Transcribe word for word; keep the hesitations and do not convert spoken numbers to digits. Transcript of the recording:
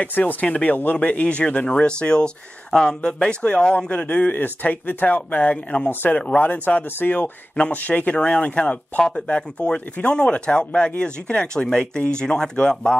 Neck seals tend to be a little bit easier than the wrist seals. Um, but basically all I'm gonna do is take the talc bag and I'm gonna set it right inside the seal, and I'm gonna shake it around and kind of pop it back and forth. If you don't know what a talc bag is, you can actually make these. You don't have to go out and buy